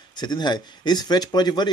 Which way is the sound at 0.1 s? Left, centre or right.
Centre.